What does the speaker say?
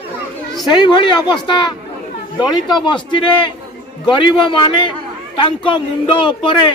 ସେଇଭଳି ଅବସ୍ଥା ଦଳିତ ବସ୍ତିରେ ଗରିବମାନେ ତାଙ୍କ ମୁଣ୍ଡ ଉପରେ।